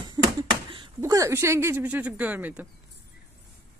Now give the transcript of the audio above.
Bu kadar üşengeç bir çocuk görmedim.